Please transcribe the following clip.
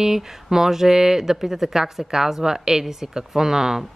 Може да питате как се казва еди си какво на